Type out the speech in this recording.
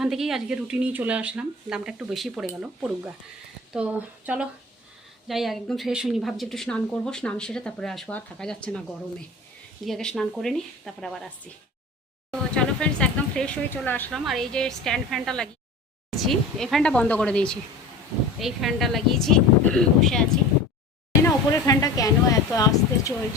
ওখান থেকেই আজকে রুটি নিয়ে চলে আসলাম। দামটা একটু বেশি পড়ে গেল, পড়ুক গা। তো চলো যাই, একদম ফ্রেশ হয়নি, ভাবছি একটু স্নান করবো, স্নান সেরে তারপরে আসবো। আর থাকা যাচ্ছে না গরমে, গিয়ে আগে স্নান করে নিই, তারপরে আবার আসছি। তো চলো ফ্রেন্ডস, একদম ফ্রেশ হয়ে চলে আসলাম। আর এই যে স্ট্যান্ড ফ্যানটা লাগিয়েছি, এই ফ্যানটা বন্ধ করে দিয়েছি, এই ফ্যানটা লাগিয়েছি, বসে আছি। না ওপরের ফ্যানটা কেন এত আস্তে চলছে?